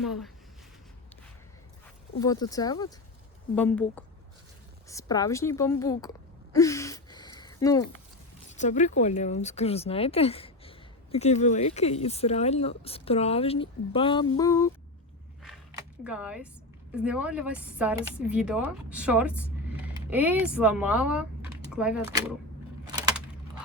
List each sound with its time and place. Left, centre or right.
0.0 s speech: centre
2.1 s a woman's voice: centre
6.5 s gasp: centre
8.4 s a woman's voice: left
16.0 s speech: centre
22.9 s keys jangling: centre